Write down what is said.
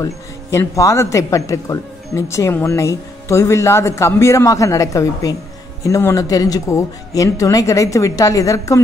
என் பாதத்தை பற்றிக்கொள். நிச்சயம் உன்னை தொய்வில்லாது கம்பீரமாக நடக்க வைப்பேன். இன்னும் ஒன்று தெரிஞ்சுக்கோ, என் துணை கிடைத்து விட்டால் எதற்கும்.